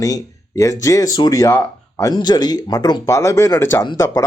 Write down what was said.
S J. Surya, அஞ்சலி மற்றும் பல பேர் நடித்த அந்த படம்.